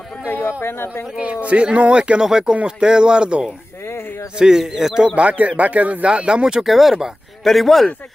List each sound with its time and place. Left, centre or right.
0.3 s speech: left
1.1 s speech: centre
3.8 s speech: left
4.4 s speech: centre